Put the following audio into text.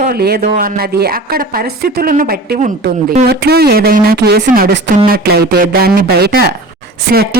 లేదో అన్నది అక్కడ పరిస్థితులను బట్టి ఉంటుంది. కోర్టులో ఏదైనా కేసు నడుస్తున్నట్లయితే దాన్ని బయట సెటిల్.